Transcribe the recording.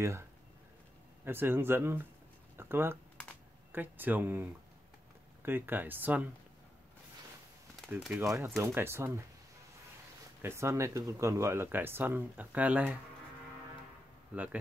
Em sẽ hướng dẫn các bác cách trồng cây cải xoăn từ cái gói hạt giống cải xoăn này. Cải xoăn này còn gọi là cải xoăn kale, là cái.